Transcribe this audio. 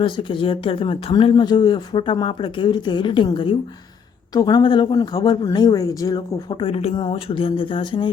હશે કે જે અત્યારે તમે થંબનેલમાં જોયું એ ફોટામાં આપણે કેવી રીતે એડિટિંગ કર્યું. તો ઘણા બધા લોકોને ખબર પણ નહીં હોય કે જે લોકો ફોટો એડિટિંગમાં ઓછું ધ્યાન દેતા હશે ને.